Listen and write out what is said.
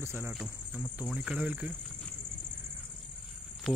സ്ഥലമാട്ടോ. നമ്മൾ തോണിക്കടവിലേക്ക്.